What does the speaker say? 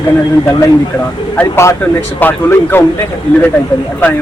కానీ అది కానీ డల్ అయింది ఇక్కడ. అది నెక్స్ట్ పార్ట్ 2లో ఇంకా ఉంటే ఎలివేట్ అవుతుంది అట్లా.